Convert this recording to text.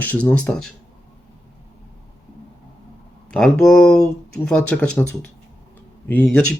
Mężczyzną stać. Albo kurwa czekać na cud. I ja ci